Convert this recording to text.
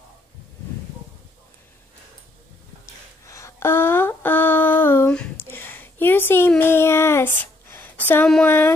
Oh, oh, you see me as someone.